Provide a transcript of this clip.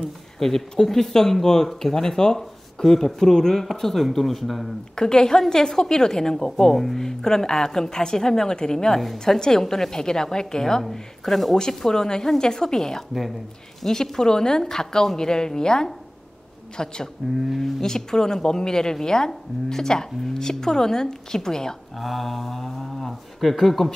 그러니까 이제 꼭 필수적인 거 계산해서 그 100%를 합쳐서 용돈으로 준다는. 그게 현재 소비로 되는 거고, 그러면 그럼 다시 설명을 드리면 전체 용돈을 100이라고 할게요. 그러면 50%는 현재 소비예요. 20%는 가까운 미래를 위한 저축, 20%는 먼 미래를 위한 투자, 10%는 기부예요. 아, 그럼.